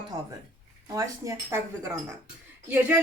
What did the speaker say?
Gotowy. Właśnie tak wygląda. Jeżeli